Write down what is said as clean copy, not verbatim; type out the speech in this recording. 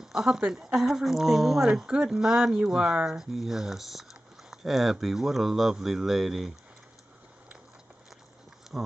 Up and everything. What a good mom you are. Yes. Abby, what a lovely lady.